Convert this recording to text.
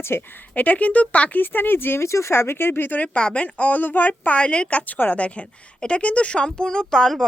আছে। এটা কিন্তু পাকিস্তানি জিমিচু ফ্যাব্রিকের ভিতরে পাবেন, অল ওভার পার্লের কাজ করা। দেখেন, এটা কিন্তু সম্পূর্ণ পার্ল।